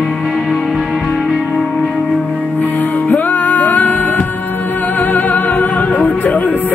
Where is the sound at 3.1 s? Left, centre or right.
Left.